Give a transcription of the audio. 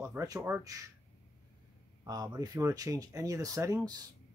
Of RetroArch. But if you want to change any of the settings,